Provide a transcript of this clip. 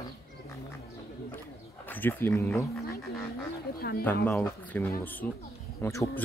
Cüce flamingo. Pembe Avrupa flamingosu. Ama çok güzel.